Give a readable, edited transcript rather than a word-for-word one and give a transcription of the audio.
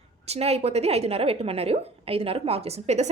చిన్నగా అయిపోతుంది, 5.5 పెట్టమన్నారు. 5.5 మార్క్ చేస్తాను. పెద్ద.